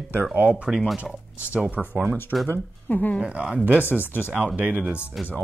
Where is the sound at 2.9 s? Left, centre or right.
Left.